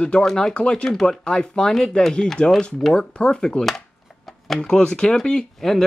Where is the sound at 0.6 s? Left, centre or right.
Left.